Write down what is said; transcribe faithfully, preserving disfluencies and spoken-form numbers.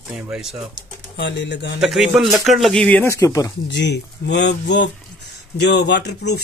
हैं भाई साहब। खाली लगाने। तकरीबन लकड़ लगी हुई है ना इसके ऊपर? जी, वो वो जो वाटर प्रूफ।